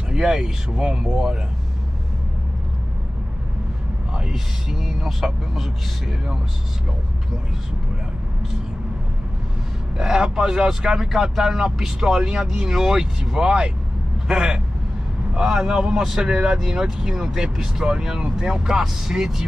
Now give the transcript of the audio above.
E é isso, vambora. Aí sim, não sabemos o que serão esses galpões por aqui. É, rapaziada, os caras me cataram na pistolinha de noite, vai. Ah, não, vamos acelerar de noite que não tem pistolinha, não tem. É um cacete.